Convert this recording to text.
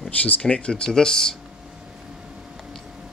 which is connected to this.